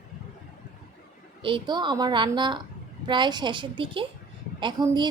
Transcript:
এই তো আমার রান্না প্রায় শেষের দিকে। এখন দিয়ে